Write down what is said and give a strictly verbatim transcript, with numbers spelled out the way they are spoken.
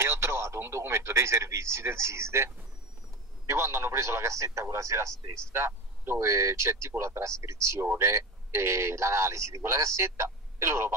E ho trovato un documento dei servizi del SISDE di quando hanno preso la cassetta quella sera stessa, dove c'è tipo la trascrizione e l'analisi di quella cassetta, e loro